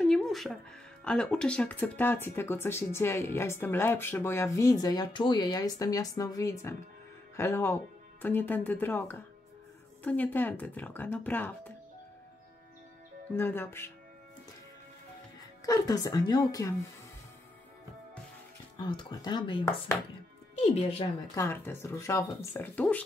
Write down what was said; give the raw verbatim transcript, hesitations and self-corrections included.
Nie muszę, ale uczę się akceptacji tego, co się dzieje. Ja jestem lepszy, bo ja widzę, ja czuję, ja jestem jasnowidzem. Hello, to nie tędy droga. To nie tędy droga, naprawdę. No dobrze. Karta z aniołkiem. Odkładamy ją sobie i bierzemy kartę z różowym serduszkiem.